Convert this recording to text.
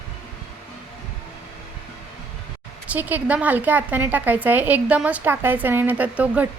चीक एकदम हलक्या हाताने टाकायचा आहे, एकदमच टाकायचा नाही, नाही तर तो घट्ट.